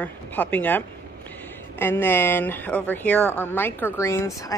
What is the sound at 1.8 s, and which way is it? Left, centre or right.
Speech, centre.